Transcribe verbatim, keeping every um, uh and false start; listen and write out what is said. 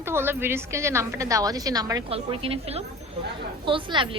হলে ভিডিও স্ক্রিনে যে নাম্বারটা দেওয়া আছে, সেই নাম্বারে কল করে কিনে ফেলুন। হোলসেল।